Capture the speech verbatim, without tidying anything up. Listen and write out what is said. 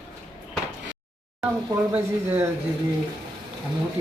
আমি কল পাইছি যে যিনি আমি।